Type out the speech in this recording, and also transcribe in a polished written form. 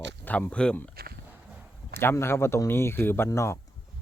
ทำเพิ่ม ย้ำนะครับว่าตรงนี้คือบ้านนอก